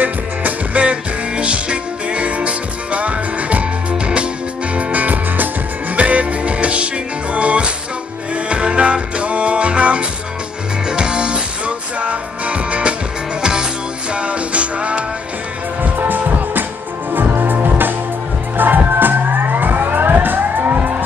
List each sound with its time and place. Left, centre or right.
0.0 s music: right
0.7 s music: right
4.7 s music: right
5.9 s music: right
10.9 s music: right
13.4 s music: right
14.1 s music: right
15.8 s music: right